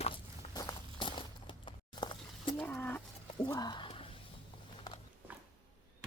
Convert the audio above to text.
이야, 우와.